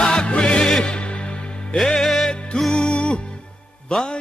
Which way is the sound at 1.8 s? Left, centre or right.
Centre.